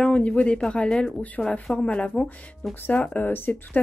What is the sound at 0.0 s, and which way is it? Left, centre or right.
Speech, centre.